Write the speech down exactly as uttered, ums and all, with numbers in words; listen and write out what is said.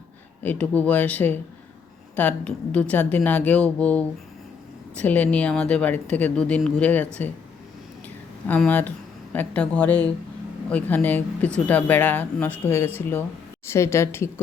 এইটুকু বয়সে। তার দু চার দিন আগেও বউ ছেলে নিয়ে আমাদের বাড়ির থেকে দুদিন ঘুরে গেছে। আমার একটা ঘরে ওইখানে কিছুটা বেড়া নষ্ট হয়ে গেছিলো, সেটা ঠিক।